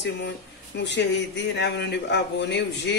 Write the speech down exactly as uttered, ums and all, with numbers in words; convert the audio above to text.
المشاهدين عاونوني ب abonner و j'aime.